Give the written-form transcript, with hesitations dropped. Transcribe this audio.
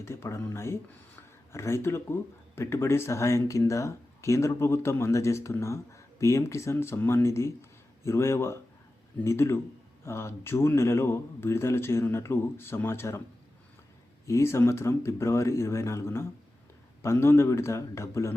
అయితే పడనున్నాయి. రైతులకు పెట్టుబడి సహాయం కింద కేంద్ర ప్రభుత్వం అందజేస్తున్న పిఎం కిసాన్ సమ్మాన్ నిధి 20వ నిధులు జూన్ నెలలో విడుదల చేయనున్నట్లు సమాచారం. ఈ సంవత్సరం ఫిబ్రవరి 24న 19వ విడత డబ్బులను.